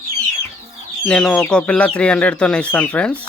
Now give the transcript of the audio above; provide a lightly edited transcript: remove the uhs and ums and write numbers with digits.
నేను ఒక్కో పిల్ల 300తోనే ఇస్తాను ఫ్రెండ్స్.